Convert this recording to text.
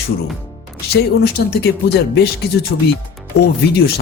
শুরু। সেই অনুষ্ঠান থেকে পূজার বেশ কিছু ছবি ও ভিডিও।